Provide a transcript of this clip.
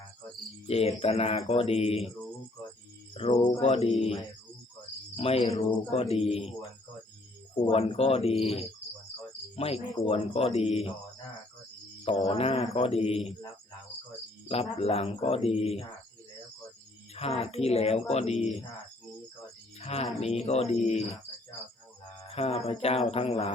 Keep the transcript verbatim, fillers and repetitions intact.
ก็ดี เจตนาก็ดี รู้ก็ดี รู้ก็ดี ไม่รู้ก็ดี ไม่รู้ก็ดี ควรก็ดี ควรก็ดี ไม่ควรก็ดี ไม่ควรก็ดี ต่อหน้าก็ดี ต่อหน้าก็ดี ลับหลังก็ดี ลับหลังก็ดี ชาติที่แล้วก็ดี ชาติที่แล้วก็ดี ชาตินี้ก็ดี ชาตินี้ก็ดี ข้าพเจ้าทั้งหลาย ข้าพเจ้าทั้งหลาย